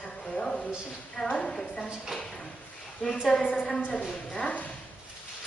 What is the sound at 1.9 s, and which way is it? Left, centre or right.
Speech, centre.